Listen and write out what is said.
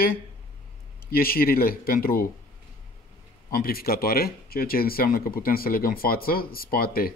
Ieșirile pentru amplificatoare, ceea ce înseamnă că putem să legăm față, spate.